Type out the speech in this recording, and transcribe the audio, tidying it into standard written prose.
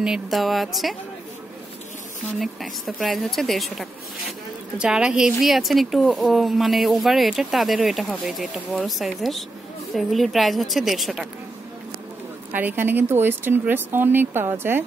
Net দেওয়া আছে, অনেক নাইস। তো প্রাইস হচ্ছে 150 টাকা। তো যারা হেভি আছেন একটু মানে ওভার ওয়েটেড, তাদেরও এটা হবে, যে এটা বড় সাইজের। তো এগুলির প্রাইস হচ্ছে 150 টাকা। আর এখানে কিন্তু ওয়েস্টার্ন ড্রেস অনেক পাওয়া যায়।